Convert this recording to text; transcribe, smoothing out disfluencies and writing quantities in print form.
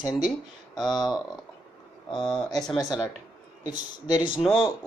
Send the SMS alert. If there is no